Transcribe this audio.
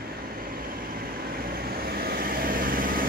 (no speech)